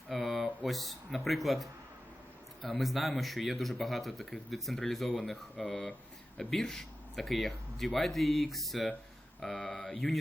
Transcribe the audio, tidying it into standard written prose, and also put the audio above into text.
Ось, наприклад, ми знаємо, що є дуже багато таких децентралізованих бірж, такі як DYDX,